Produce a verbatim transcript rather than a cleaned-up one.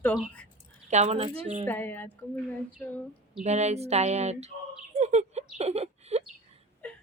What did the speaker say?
কেমন আছো? Tired. কেমন আছো? Vera is tired.